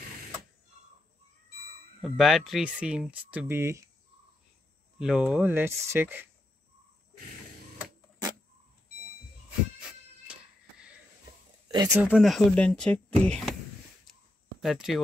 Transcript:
The battery seems to be low. Let's check. Let's open the hood and check the battery.